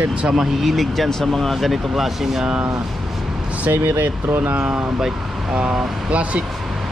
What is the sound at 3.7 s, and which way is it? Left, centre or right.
Speech, right.